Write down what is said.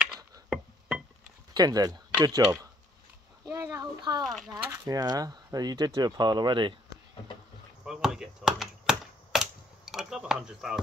Kindlin, good job. You know there's a whole pile out there. Yeah, you did do a pile already. I want to get to 100. I'd love 100,000.